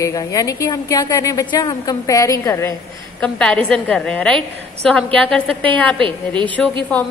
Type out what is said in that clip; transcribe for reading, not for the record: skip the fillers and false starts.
यानी कि हम क्या कर रहे हैं बच्चा, हम कंपेयरिंग कर रहे हैं, कंपैरिजन कर रहे हैं, राइट। सो हम क्या कर सकते हैं यहाँ पे रेशियो की फॉर्म।